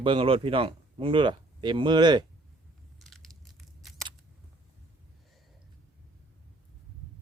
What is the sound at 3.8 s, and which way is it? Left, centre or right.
Scissors, centre.